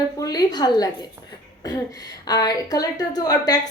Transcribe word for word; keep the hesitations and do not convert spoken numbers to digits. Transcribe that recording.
পরলেই ভাল লাগে। আর কালারটা তো, আর ব্যাক।